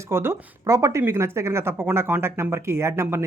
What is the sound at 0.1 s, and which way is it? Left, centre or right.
Speech, right.